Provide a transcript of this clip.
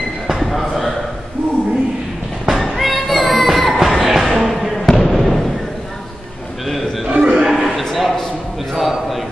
I'm sorry. It is. It's a lot like.